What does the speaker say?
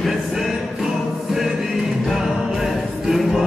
Mais c'est trop, c'est dit, arrête-moi.